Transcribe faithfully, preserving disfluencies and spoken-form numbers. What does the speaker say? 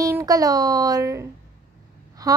Green color.